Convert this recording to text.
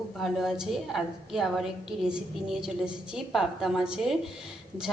খুব ভালো আছি। আজকে আবার একটি রেসিপি নিয়ে চলে এসেছি, পাবদা মাছের।